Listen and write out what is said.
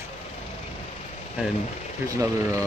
And here's another